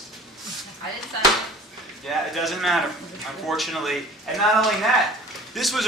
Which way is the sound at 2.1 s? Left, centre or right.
Centre.